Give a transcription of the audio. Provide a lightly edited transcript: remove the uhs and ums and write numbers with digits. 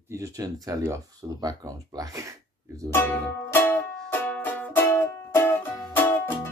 You just turn the telly off so the background's black. If they.